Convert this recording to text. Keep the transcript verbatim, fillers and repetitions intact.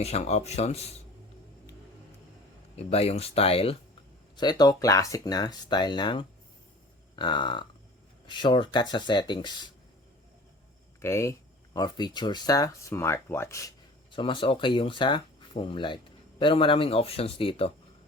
Siyang options. Iba yung style. So, ito, classic na style ng uh, shortcut sa settings. Okay? Or feature sa smartwatch. So, mas okay yung sa Foam Lite. Pero maraming options dito.